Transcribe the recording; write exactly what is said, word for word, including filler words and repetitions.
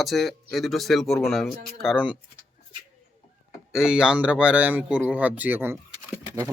আছে, এই দুটো সেল করবো না আমি, কারণ এই আন্ধ্রা পায়রাই আমি করবো ভাবছি এখন। দেখুন।